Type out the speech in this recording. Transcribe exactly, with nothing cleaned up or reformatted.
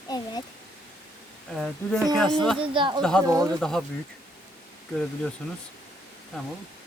Evet. Ee, diğerine kıyasla Sınavımızı da daha doğal ve daha büyük görebiliyorsunuz. Tamam oğlum.